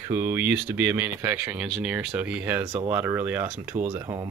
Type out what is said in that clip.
Who used to be a manufacturing engineer, so he has a lot of really awesome tools at home.